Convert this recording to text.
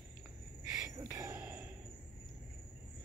Shit.